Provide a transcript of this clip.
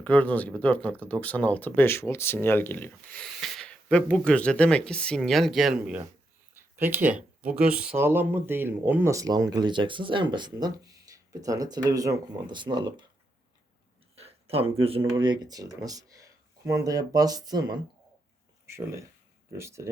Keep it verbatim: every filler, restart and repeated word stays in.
Gördüğünüz gibi dört nokta doksan altı beş volt sinyal geliyor. Ve bu göze demek ki sinyal gelmiyor. Peki bu göz sağlam mı değil mi? Onu nasıl algılayacaksınız? En basitinden bir tane televizyon kumandasını alıp tam gözünü buraya getirdiniz. Kumandaya bastığım an şöyle göstereyim.